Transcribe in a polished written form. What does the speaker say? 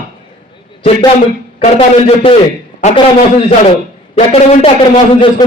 Check dam కడతానని చెప్పి అక్కడ మోసం చేశాడు. ఎక్కడ ఉంటే అక్కడ మోసం చేసుకుంటూ.